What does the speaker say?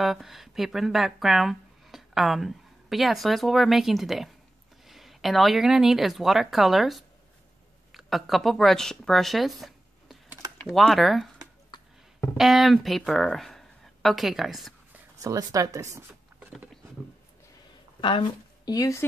paper in the background. But yeah, so that's what we're making today. And all you're gonna need is watercolors, a couple brushes, water, and paper. Okay guys, so let's start this. I'm using